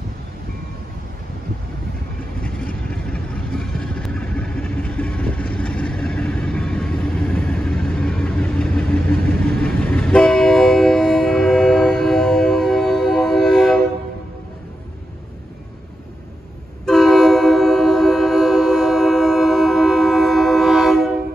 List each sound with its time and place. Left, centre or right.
2.4 s vehicle: centre
16.8 s train: centre